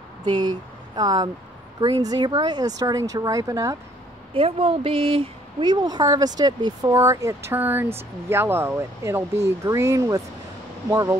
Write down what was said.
The green zebra is starting to ripen up. We will harvest it before it turns yellow. It'll be green with more of a